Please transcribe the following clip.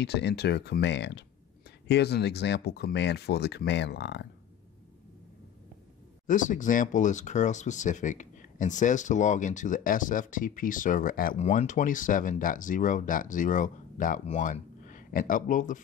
To enter a command. Here's an example command for the command line. This example is curl specific and says to log into the SFTP server at 127.0.0.1 and upload the